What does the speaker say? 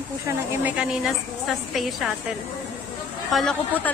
Po siya ng ime kanina sa space shuttle. Kala ko po talaga.